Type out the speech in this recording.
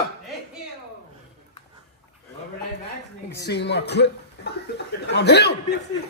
You see my clip? I'm him.